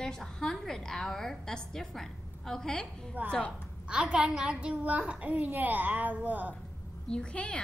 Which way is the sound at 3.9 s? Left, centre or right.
Centre.